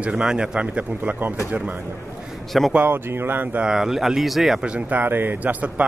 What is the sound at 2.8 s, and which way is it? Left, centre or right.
Speech, right.